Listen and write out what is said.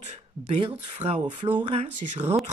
Beeld, Vrouwe Flora. Ze is rood.